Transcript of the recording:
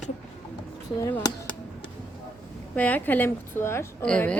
Kutuları var. Veya kalem kutular olarak.